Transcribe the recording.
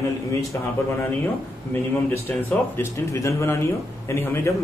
Image कहां पर बनानी हो, minimum distance of distant vision बनानी हो, यानी हमें जब।